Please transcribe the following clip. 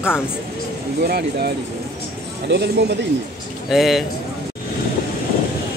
Comes. Niguo nani ndarigwo. Andũ othe nĩ mauma thĩinĩ? Eh.